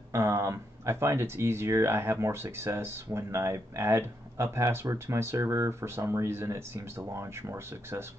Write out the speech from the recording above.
I find it's easier. I have more success when I add a password to my server. For some reason, it seems to launch more successfully.